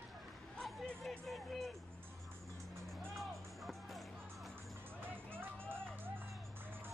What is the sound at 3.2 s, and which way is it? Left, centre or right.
Music, centre.